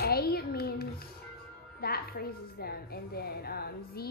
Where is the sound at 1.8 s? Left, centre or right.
Left.